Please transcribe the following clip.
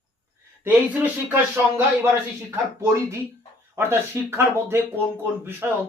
তো এই ছিল শিক্ষার সংজ্ঞা। এবার আসি শিক্ষার পরিধি, অর্থাৎ শিক্ষার মধ্যে কোন কোন বিষয়।